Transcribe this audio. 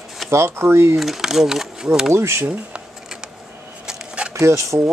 Valkyrie Revolution, PS4.